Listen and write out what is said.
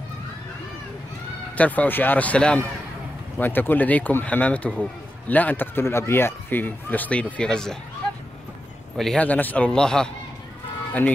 ترفعوا شعار السلام وأن تكون لديكم حمامته، لا أن تقتلوا الأبرياء في فلسطين وفي غزة. ولهذا نسأل الله أن.